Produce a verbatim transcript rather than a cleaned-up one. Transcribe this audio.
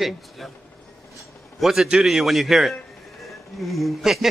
What's it do to you when you hear it?